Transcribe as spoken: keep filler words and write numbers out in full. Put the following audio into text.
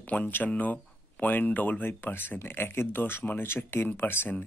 পঞ্চান্ন point double five percent. একের দশ মানে হচ্ছে টেন পার্সেন্ট।